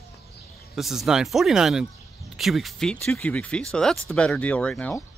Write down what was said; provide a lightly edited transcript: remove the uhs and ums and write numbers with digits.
This is $9.49 in cubic feet, 2 cubic feet, so that's the better deal right now.